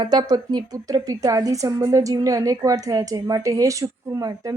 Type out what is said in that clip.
માતા-પત્ની, પુત્ર-પિતા આદિ સંબંધો જીવને અનેકવાર થયા છે. માટે હે સુકુમાર! તમે.